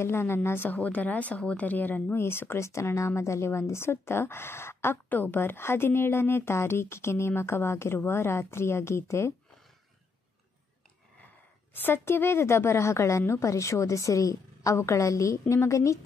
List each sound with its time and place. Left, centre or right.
0.0 s speech: left
11.7 s a woman's voice: left